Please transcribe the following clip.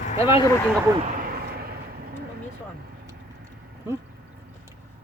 แต่ว่าคือบ่กินกับปุ่น บ่มีส่วน